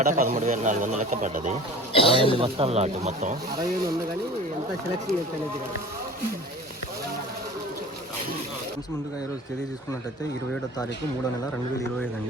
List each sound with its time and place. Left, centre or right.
0.0 s speech: right
1.9 s a man's voice: centre
2.4 s speech: centre